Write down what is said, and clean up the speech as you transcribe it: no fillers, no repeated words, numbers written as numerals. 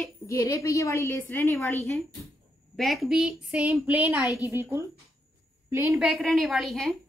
घेरे पे ये वाली लेस रहने वाली है। बैक भी सेम प्लेन आएगी, बिल्कुल प्लेन बैक रहने वाली है।